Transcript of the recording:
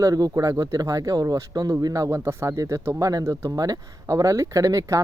ಎಲ್ಲರಿಗೂ ಕೂಡ ಗೊತ್ತಿರೋ ಹಾಗೆ ಅವರು ಅಷ್ಟೊಂದು ವಿನ್ ಆಗುವಂಥ ಸಾಧ್ಯತೆ ತುಂಬಾ ಅಂದರೆ ತುಂಬಾ ಅವರಲ್ಲಿ ಕಡಿಮೆ.